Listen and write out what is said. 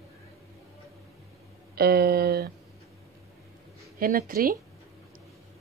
هنا tree.